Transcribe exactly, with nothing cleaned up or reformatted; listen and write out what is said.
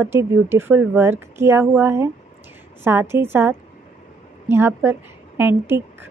बहुत ही beautiful work किया हुआ है। साथ ही साथ यहाँ पर एंटीक।